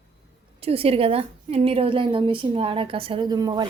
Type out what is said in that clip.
చూసిరు కదా ఎన్ని రోజులైందో మిషన్ వాడక, అసలు దుమ్మ.